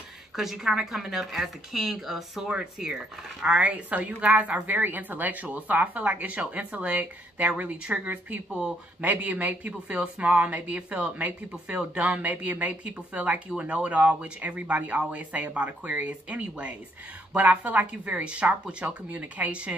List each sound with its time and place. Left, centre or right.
0.4 s speech: centre
2.5 s a woman's voice: centre; by 18.2 s right
18.2 s speech: right
19.0 s a woman's voice: right